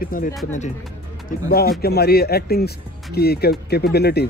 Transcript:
कितना रेट करना चाहिए? एक बार आपकी हमारी एक्टिंग की कैपेबिलिटी।